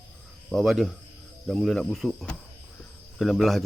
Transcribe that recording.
Bawah dia dah mula nak busuk. Kena belah.